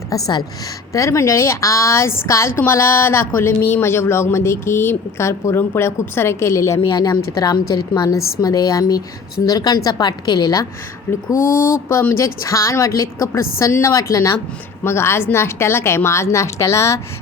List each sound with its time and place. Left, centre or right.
0.1 s a woman's voice: left
11.1 s speech: left